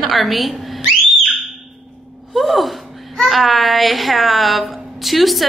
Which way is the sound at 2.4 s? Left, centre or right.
Centre.